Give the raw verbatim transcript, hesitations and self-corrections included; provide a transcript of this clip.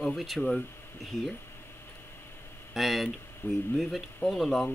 over to here, and we move it all along.